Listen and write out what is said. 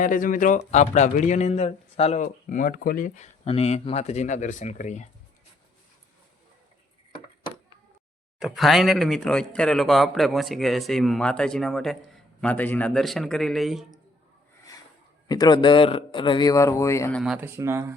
રહેજો મિત્રો આપણા વિડીયોની અંદર. ચાલો મઠ ખોલીએ અને માતાજીના દર્શન કરીએ. તો ફાઇનલી મિત્રો, અત્યારે લોકો આપણે પહોંચી ગયા છે માતાજીના માટે, માતાજીના દર્શન કરી લઈએ. મિત્રો, દર રવિવાર હોય અને માતાજીના.